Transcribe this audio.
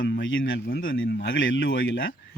ಮೈಯಿನ ಮೇಲೆ ಬಂದು ನಿನ್ನ ಮಗಳು ಎಲ್ಲೂ ಹೋಗಿಲ್ಲ.